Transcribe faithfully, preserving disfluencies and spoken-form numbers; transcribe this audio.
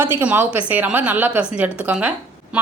சப்பாத்திக்கு மாவு பிசைகிற மாதிரி நல்லா பிசைஞ்சு எடுத்துக்கோங்க.